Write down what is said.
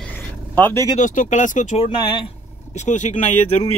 अब देखिए दोस्तों, क्लच को छोड़ना है, इसको सीखना ये जरूरी।